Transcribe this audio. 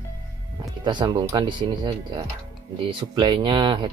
Nah, kita sambungkan di sini saja, di suplainya.